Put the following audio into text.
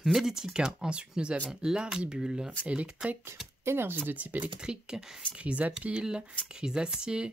Méditica. Ensuite, nous avons Larvibule, Electrek, énergie de type électrique, Chrysapile, Chrysacier,